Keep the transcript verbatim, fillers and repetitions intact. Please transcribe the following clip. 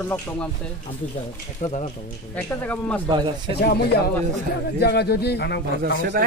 Nok tong amse. একটা জায়গা tongo. একটা জায়গা মাছ। জায়গা যদি।